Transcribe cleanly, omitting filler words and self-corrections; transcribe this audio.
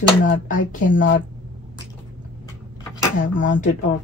I cannot have mounted or